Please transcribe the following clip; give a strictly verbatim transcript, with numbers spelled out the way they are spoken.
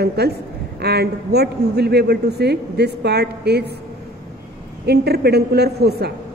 Peduncles, and what you will be able to see, this part is interpeduncular fossa.